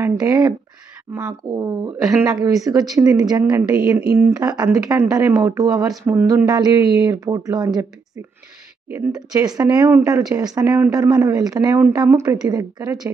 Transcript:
అంటే నాకు విసుగొచ్చింది నిజంగా. అంటే ఇంత అందుకే అంటారేమో 2 అవర్స్ ముందు ఉండాలి ఎయిర్పోర్ట్లో అని చెప్పేసి. ఎంత చేస్తూనే ఉంటారు, చేస్తూనే ఉంటారు, మనం వెళ్తూనే ఉంటాము. ప్రతి దగ్గర.